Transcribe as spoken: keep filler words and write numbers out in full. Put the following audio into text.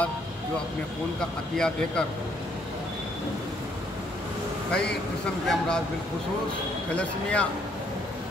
जो अपने खून का अतिया देकर कई किस्म के अमराज, बिलखुसूस थैलेसीमिया।